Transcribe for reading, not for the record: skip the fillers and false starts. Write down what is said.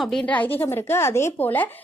அப்படின்ற ஐதீகம் இருக்கு. அதே போல